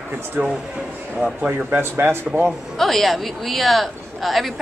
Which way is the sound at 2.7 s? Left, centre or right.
Centre.